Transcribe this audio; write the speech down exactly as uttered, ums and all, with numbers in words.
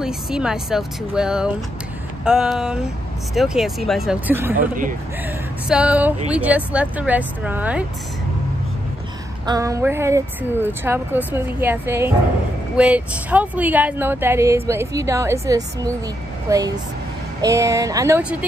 Really see myself too well. Um, still can't see myself too well. Oh dear. So we just left the restaurant. Um, we're headed to Tropical Smoothie Cafe, which hopefully you guys know what that is, but if you don't, it's a smoothie place. And I know what you're thinking.